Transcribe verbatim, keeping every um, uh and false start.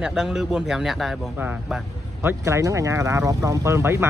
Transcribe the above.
អ្នកដឹងឮបួន ប្រាំនាក់ដែរបង។ បាទ បាទ។ ហើយកន្លែងហ្នឹងអាជ្ញាកណ្ដាលរាប់ដល់ប្រាំពីរ ប្រាំបី។